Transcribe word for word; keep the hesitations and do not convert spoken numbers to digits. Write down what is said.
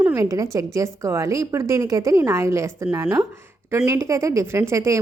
మనం వెంటనే చెక్ చేసుకోవాలి. ఇప్పుడు దీనికైతే నేను ఆయిల్ వేస్తున్నాను. రెండింటికైతే డిఫరెన్స్ అయితే.